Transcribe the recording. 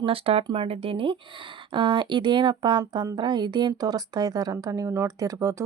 Start ಮಾಡಿದ್ದೀನಿ. ಇದೇನಪ್ಪ ಅಂತಂದ್ರೆ, ಇದೇನು ತೋರಿಸ್ತಾ ಇದ್ದಾರಂತ ನೀವು ನೋಡ್ತಿರ್ಬೋದು.